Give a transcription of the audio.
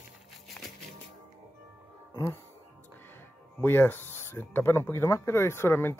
Voy a tapar un poquito más, pero es solamente.